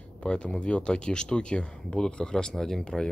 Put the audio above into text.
Поэтому две вот такие штуки будут как раз на один проем.